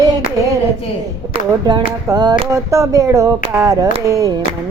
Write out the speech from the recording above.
ઘેર છે. પોઢણ કરો તો બેડો પાર રે.